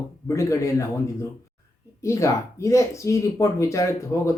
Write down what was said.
ಬಿಡುಗಡೆಯನ್ನು ಹೊಂದಿದರು. ಈಗ ಇದೇ ಸಿ ರಿಪೋರ್ಟ್ ವಿಚಾರಕ್ಕೆ ಹೋಗೋದು.